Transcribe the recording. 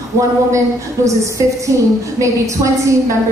One woman loses 15, maybe 20 members.